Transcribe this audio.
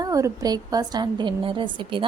ஒரு breakfast and dinner recipe தான்.